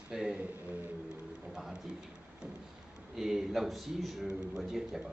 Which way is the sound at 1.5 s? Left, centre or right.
Centre.